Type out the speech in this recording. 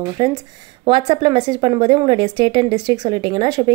Friends, வாட்ஸ்அப்பில் message பண்ணும்போது உங்களுடைய state and district சொல்லிட்டீங்கன்னா ஷிப்பிங்.